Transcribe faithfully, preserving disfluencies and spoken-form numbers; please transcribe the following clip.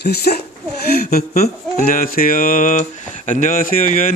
됐어? 어? 안녕하세요. 안녕하세요, 유한.